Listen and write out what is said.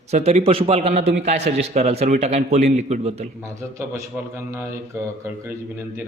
Sir, तरी पशुपालकांना तुम्ही काय सजेस्ट कराल सर विटाकाइंड कोलिन लिक्विडबद्दल? माझं तर पशुपालकांना एक कळकळीची विनंती.